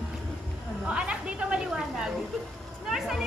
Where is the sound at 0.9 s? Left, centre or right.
Centre.